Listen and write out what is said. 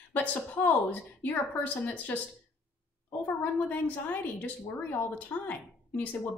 But suppose you're a person that's just overrun with anxiety, just worry all the time. And you say, well,